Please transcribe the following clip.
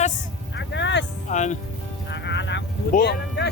Agas! Ano? Akala ko buti lang gas.